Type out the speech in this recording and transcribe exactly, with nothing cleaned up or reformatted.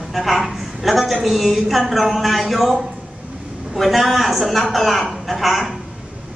นะคะ แล้วก็จะมีท่านรองนายก หัวหน้าสำนักปลัดนะคะ